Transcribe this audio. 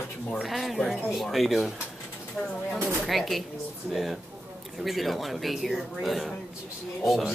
Marks, question mark. How you doing? I'm a little cranky. Yeah. I really don't want to be here. I know. Oh.